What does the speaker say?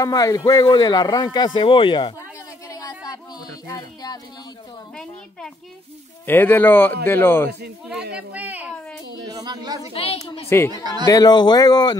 Llama el juego del arranca cebolla. Es de los sí, de los juegos.